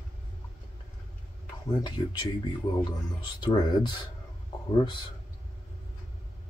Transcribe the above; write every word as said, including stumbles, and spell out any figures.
Plenty of J B Weld on those threads, of course.